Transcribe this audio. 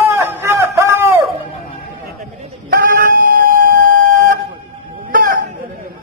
राष्ट्रीय.